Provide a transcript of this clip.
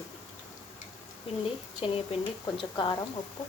పిండి, శనగపిండి, కొంచెం కారం, ఉప్పు.